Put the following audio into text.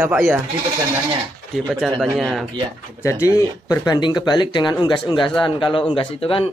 Pak ya? Di pejantannya. Di pejantannya. Iya, di Jadi berbanding kebalik dengan unggas-unggasan. Kalau unggas itu kan